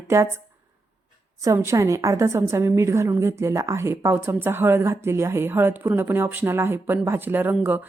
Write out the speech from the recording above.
त्याच चमच्याने अर्धा चमचा मी मीठ घालून घेतलेला आहे. पाव चमचा हळद घातलेली आहे. हळद पूर्णपणे ऑप्शनल आहे, पण भाजीला रंग.